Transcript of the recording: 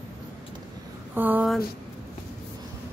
और।